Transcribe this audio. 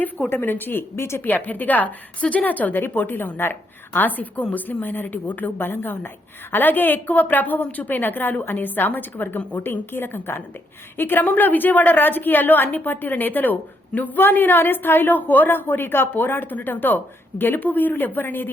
కూటమి నుంచి బీజేపీ అభ్యర్థిగా సుజనా చౌదరి పోటీలో ఉన్నారు. ఆసిఫ్ కు ముస్లిం మైనారిటీ ఓట్లు బలంగా ఉన్నాయి. అలాగే ఎక్కువ ప్రభావం చూపే నగరాలు అనే సామాజిక వర్గం ఓటింగ్ కీలకం కానుంది. ఈ క్రమంలో విజయవాడ రాజకీయాల్లో అన్ని పార్టీల నేతలు నువ్వా నేనా అనే స్థాయిలో హోరాహోరీగా పోరాడుతుండటంతో గెలుపు వీరులెవ్వరనేది.